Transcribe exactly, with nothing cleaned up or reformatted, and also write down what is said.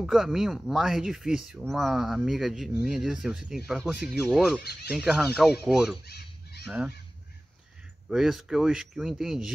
O caminho mais difícil. Uma amiga de, minha diz assim, você tem que, para conseguir o ouro, tem que arrancar o couro, né? Foi isso que eu, que eu entendi.